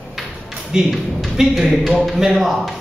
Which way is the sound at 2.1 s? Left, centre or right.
Centre.